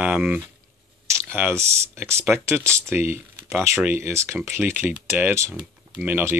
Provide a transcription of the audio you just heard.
As expected, the battery is completely dead. May not